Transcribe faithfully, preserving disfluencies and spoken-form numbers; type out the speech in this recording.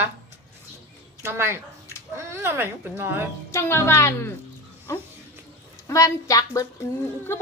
น้ำมันอืมน้ำมันยังเป็นน้อย จังว่าบ้านเอ้า บ้านจักเบิดอืมคือ